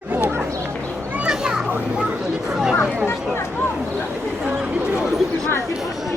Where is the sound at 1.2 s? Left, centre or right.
Centre.